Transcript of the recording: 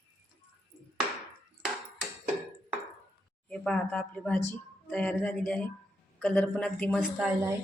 हे पहा, आता आपली भाजी तयार झालेली आहे. कलर पण अगदी मस्त आलेला आहे.